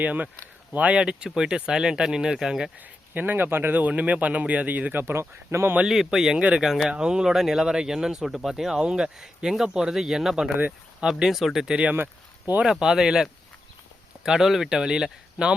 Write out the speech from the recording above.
தெரியாமல் வாயடிச்சு போயிட்டு சைலண்ட்டாக நின்று இருக்காங்க. என்னங்க பண்ணுறது, ஒன்றுமே பண்ண முடியாது. இதுக்கப்புறம் நம்ம மல்லி இப்போ எங்கே இருக்காங்க, அவங்களோட நிலவரம் என்னன்னு சொல்லிட்டு பார்த்தீங்கன்னா அவங்க எங்கே போகிறது என்ன பண்ணுறது அப்படின்னு சொல்லிட்டு தெரியாமல் போகிற பாதையில் கடவுள் விட்ட வழியில்.